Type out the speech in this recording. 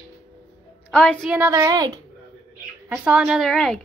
Oh, I see another egg. I saw another egg.